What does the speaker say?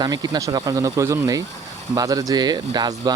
দামি কীটনাশক আপনার জন্য প্রয়োজন নেই। বাজারে যে ডাস্ট।